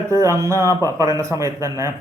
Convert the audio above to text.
അന്ന് ആ പറയുന്ന സമയത്ത് തന്നെ.